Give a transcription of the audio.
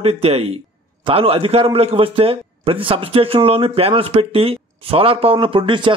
పోటెత్తాయి. తాను అధికారంలోకి వస్తే ప్రతి సబ్ స్టేషన్లోనూ ప్యానెల్స్ పెట్టి సోలార్ పవర్ను ప్రొడ్యూస్.